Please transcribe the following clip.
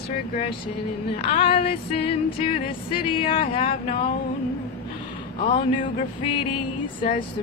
Regression. I listen to the city I have known. All new graffiti says to